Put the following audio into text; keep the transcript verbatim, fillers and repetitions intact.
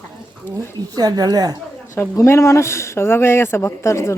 ইচ্ছা ঢালে। সব ঘুমের মানুষ সজাগ হয়ে গেছে বক্তার জন্য।